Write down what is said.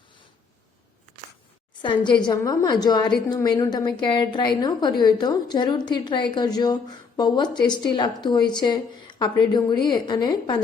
સાંજે જમવામાં જો આ રીતનું મેનુ તમે ક્યારેય ટ્રાય ન કર્યું હોય તો જરૂરથી ટ્રાય કરજો, બહુ જ ટેસ્ટી લાગતું હોય છે. આપણે ડુંગળી અને